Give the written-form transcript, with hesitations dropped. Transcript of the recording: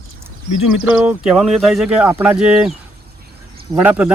બીજું મિત્રો, કહેવાનું એ થાય છે કે આપણા જે વડાપ્રધાન.